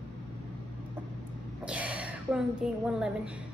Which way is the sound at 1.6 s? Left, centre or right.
Centre.